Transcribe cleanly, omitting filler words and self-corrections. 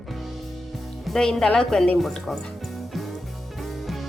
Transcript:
இதோ இந்த அளவுக்கு வெந்தயம் போட்டுக்கோங்க.